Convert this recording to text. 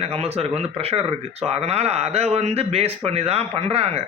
கமல் சாருக்கு வந்து ப்ரெஷர் இருக்குது. ஸோ அதனால் அதை வந்து பேஸ் பண்ணி தான் பண்ணுறாங்க.